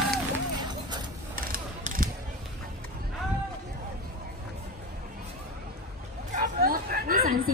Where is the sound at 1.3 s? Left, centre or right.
Right.